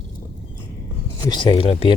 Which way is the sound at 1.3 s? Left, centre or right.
Centre.